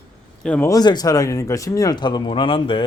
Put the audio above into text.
예, 뭐 은색 차량이니까 10년을 타도 무난한데.